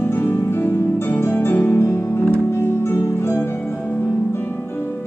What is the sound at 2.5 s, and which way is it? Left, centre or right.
Music, left.